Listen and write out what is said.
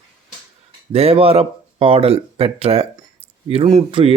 தேவாரப் பாடல் பெற்ற 200.